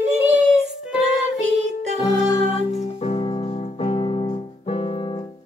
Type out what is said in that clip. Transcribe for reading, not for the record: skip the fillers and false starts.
Feliz Navidad.